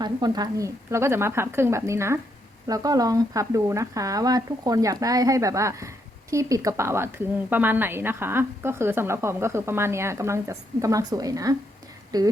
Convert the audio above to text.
ทุกคนคะนี่เราก็จะมาพับครึ่งแบบนี้นะแล้วก็ลองพับดูนะคะว่าทุกคนอยากได้ให้แบบว่าที่ปิดกระเป๋าอะถึงประมาณไหนนะคะ ก็คือสำหรับผมก็คือประมาณนี้กำลังสวยนะ หรือ